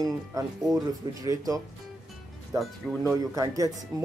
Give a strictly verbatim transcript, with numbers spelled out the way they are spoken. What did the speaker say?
An old refrigerator that you know you can get.